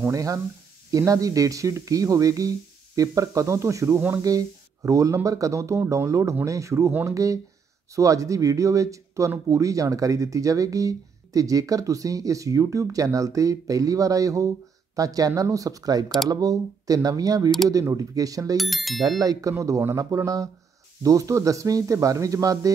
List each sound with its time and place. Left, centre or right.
0.0 s speech: right
18.6 s speech: centre
19.0 s speech: right